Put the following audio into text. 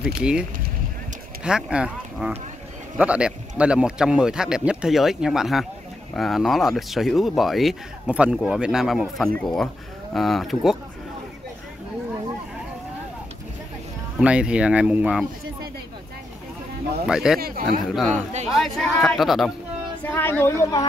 Vị trí thác rất là đẹp. Đây là một trong 10 thác đẹp nhất thế giới nha các bạn ha. Và nó là được sở hữu bởi một phần của Việt Nam và một phần của Trung Quốc. Hôm nay thì ngày mùng 7 Tết, nên thử là khách rất là đông.